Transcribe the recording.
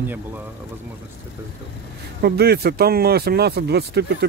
Не было возможности это сделать. От дивіться, там 17 25.